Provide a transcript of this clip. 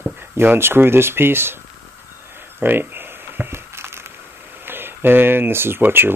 You unscrew this piece, right? And this is what you're